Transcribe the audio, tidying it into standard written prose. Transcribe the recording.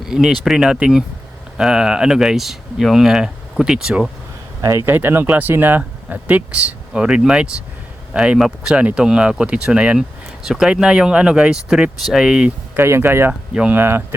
Ini-spray nating ano guys, yung Kotitsu ay kahit anong klase na ticks o red mites ay mapuksan itong Kotitsu na yan. So kahit na yung ano guys, thrips ay kayang-kaya yung.